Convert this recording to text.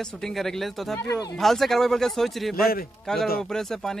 Shooting करे के लिए, तथापि भाल से करवाई बोल के सोच रही, बट का करबे ऊपर से पानी।